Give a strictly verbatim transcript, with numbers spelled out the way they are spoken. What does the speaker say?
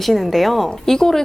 계시는데요. 이거를